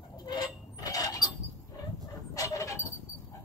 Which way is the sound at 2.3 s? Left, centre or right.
Left.